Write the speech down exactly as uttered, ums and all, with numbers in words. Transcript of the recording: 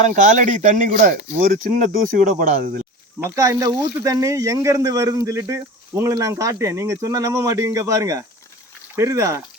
காலடி தண்ணி கூட ஒரு சின்ன தூசி கூட படாது இதுல. மக்கா, இந்த ஊத்து தண்ணி எங்க இருந்து வருதுன்னு சொல்லிட்டு உங்களுக்கு நான் காட்டேன். நீங்க சொன்னா நம்ப மாட்டீங்க. இங்க பாருங்க, தெரியுதா?